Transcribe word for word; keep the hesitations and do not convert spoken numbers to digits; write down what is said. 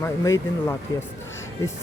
Made in Latvia.